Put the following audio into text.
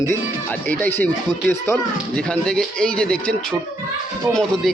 মন্দির। আর এটাই সেই উৎপত্তি স্থল, যেখান থেকে এই যে দেখছেন ছোট্ট মতো।